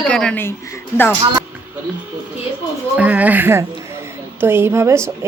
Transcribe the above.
ঠিকানা নেই, দাও। হ্যাঁ, তো এইভাবে।